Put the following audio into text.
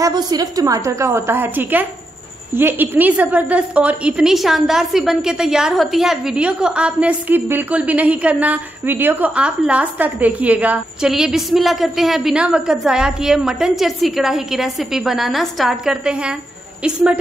वो सिर्फ टमाटर का होता है, ठीक है। ये इतनी जबरदस्त और इतनी शानदार सी बनके तैयार होती है। वीडियो को आपने स्किप बिल्कुल भी नहीं करना, वीडियो को आप लास्ट तक देखिएगा। चलिए बिस्मिल्लाह करते हैं, बिना वक्त जाया किए मटन चरसी कढ़ाई की रेसिपी बनाना स्टार्ट करते हैं। इस मटन